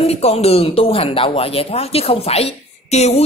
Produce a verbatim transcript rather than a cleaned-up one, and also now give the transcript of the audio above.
Cái con đường tu hành đạo quả giải thoát, chứ không phải kêu.